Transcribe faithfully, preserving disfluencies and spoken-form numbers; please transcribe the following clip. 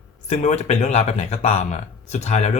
ซึ่งไม่ว่าจะเป็นเรื่องราวแบบไหนก็ตามอ่ะสุดท้ายแล้วเรื่อง